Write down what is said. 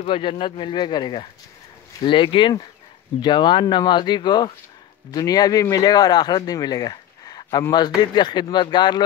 को जन्नत मिलवे करेगा, लेकिन जवान नमाजी को दुनिया भी मिलेगा और आखिरत भी मिलेगा। अब मस्जिद के खिदमतगार लोग।